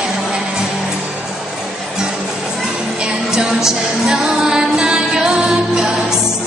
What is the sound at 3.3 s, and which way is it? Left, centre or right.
Music, centre.